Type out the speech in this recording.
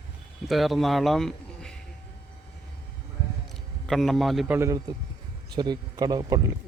ഇത് എറണാകുളം കണ്ണമാലി പള്ളിയുടെ അടുത്ത് ചെറിയ കട പള്ളി.